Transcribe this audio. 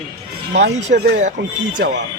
মা হিসেবে এখন কি চাওয়া?